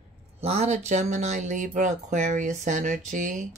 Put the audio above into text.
A lot of Gemini, Libra, Aquarius energy.